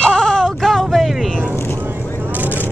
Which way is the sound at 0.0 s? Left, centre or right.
Centre.